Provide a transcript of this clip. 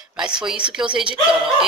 Mas foi isso que eu usei de cano.